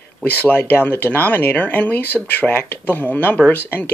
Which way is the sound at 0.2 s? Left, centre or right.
Left.